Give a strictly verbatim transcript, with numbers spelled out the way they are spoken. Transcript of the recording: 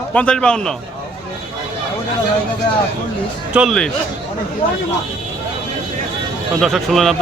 পঞ্চাশ বাউন্ন চল্লিশ। দর্শক শুনলেন।